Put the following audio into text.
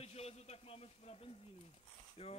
Železo tak máme na benzínu. Jo.